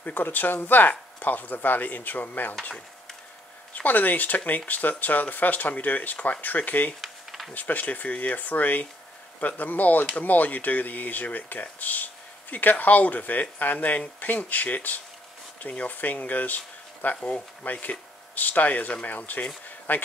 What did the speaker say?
We've got to turn that part of the valley into a mountain. It's one of these techniques that the first time you do it, it's quite tricky, especially if you're year 3, but the more you do, the easier it gets. If you get hold of it and then pinch it between your fingers, that will make it stay as a mountain. And